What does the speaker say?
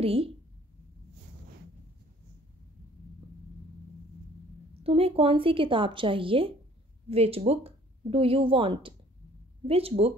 3. तुम्हें कौन सी किताब चाहिए? Which book do you want? Which book